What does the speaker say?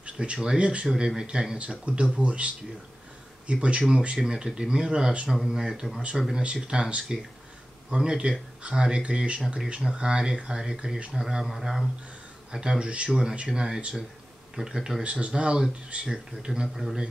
Что человек все время тянется к удовольствию. И почему все методы мира основаны на этом, особенно сектантские. Помните, Харе Кришна, Кришна Харе, Харе Кришна, Рама Рама. А там же с чего начинается? Тот, который создал эту секту, это направление.